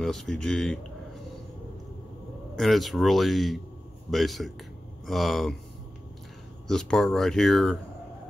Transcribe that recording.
SVG, and it's really basic. This part right here